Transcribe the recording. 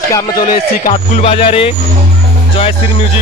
আজকে আমরা চলে এসেছি কাঠকুল বাজারে জয়শ্রী মিউজিক।